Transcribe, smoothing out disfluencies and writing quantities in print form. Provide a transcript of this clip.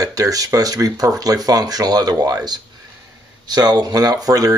They're supposed to be perfectly functional otherwise. So without further